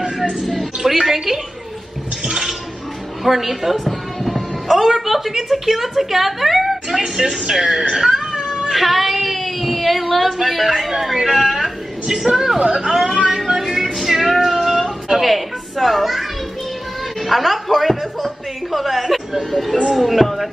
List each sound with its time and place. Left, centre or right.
0.8 s speech: centre
3.3 s a man's voice: centre
7.0 s speech: right
7.9 s cat: centre
8.6 s child singing: centre
10.3 s a woman's voice: centre
12.9 s a woman's voice: centre
13.5 s music: centre
14.3 s a sound: centre
15.2 s a child's voice: centre